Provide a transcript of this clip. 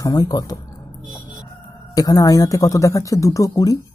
সময় কত? এখানে আয়নাতে কত দেখাচ্ছে? 2:20।